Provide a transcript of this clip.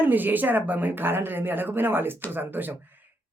మీరు చేశారబ్బా! మేము కాదంటలేదు. మీరు అడగకపోయినా వాళ్ళు ఇస్తారు సంతోషం.